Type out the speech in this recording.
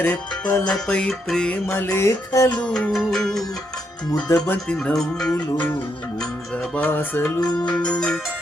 రెప్పలపై ప్రేమ లేఖలు, ముద్దబంతి నవ్వులు మూగబాసలు.